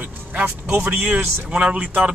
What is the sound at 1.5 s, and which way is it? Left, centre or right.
Speech, right.